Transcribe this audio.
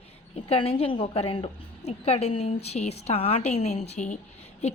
ఇక్కడ నుంచి ఇంకొక 2, ఇక్కడి నుంచి స్టార్టింగ్ నుంచి.